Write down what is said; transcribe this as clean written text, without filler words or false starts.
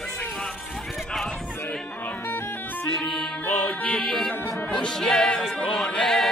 Se k vám se tam vodí, už je konec.